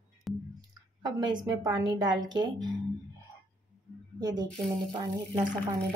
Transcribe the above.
अब मैं इसमें पानी डाल के, ये देखिए मैंने पानी इतना सा पानी।